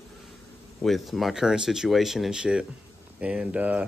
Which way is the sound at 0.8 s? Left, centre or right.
Centre.